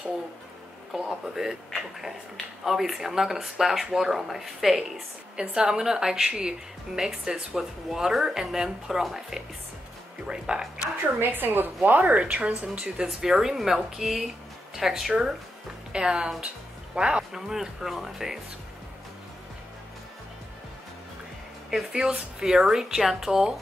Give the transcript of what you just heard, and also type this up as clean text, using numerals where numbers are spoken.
Whole glob of it. Okay. Obviously, I'm not gonna splash water on my face. Instead, I'm gonna actually mix this with water and then put it on my face. Be right back. After mixing with water, it turns into this very milky texture, and wow, I'm gonna just put it on my face. It feels very gentle.